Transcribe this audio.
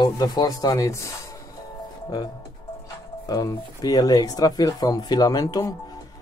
The first one is PLA extra fill from Fillamentum.